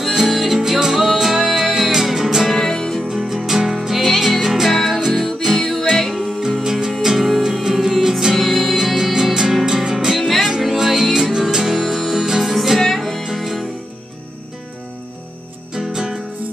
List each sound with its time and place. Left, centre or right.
0.1 s music: centre
2.5 s music: centre
3.2 s music: centre
6.6 s music: centre
8.7 s music: centre
15.7 s music: centre